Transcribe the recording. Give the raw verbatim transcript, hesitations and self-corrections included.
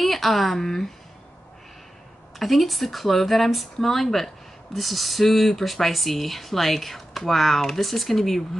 Um, I think it's the clove that I'm smelling, but this is super spicy. Like, wow, this is gonna be